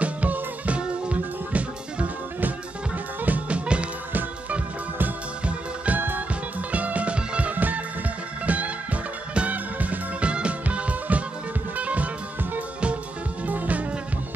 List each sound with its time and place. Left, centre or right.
0.0 s music: right
3.4 s music: right
5.4 s music: right
5.9 s music: right
6.7 s music: right
7.5 s music: right
10.2 s music: right
13.5 s music: right